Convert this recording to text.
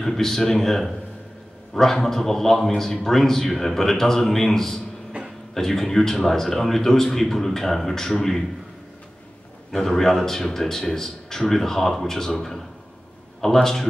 Could be sitting here. Rahmat of Allah means He brings you here, but it doesn't mean that you can utilize it. Only those people who can, who truly know the reality of their tears, truly the heart which is open. Allah is too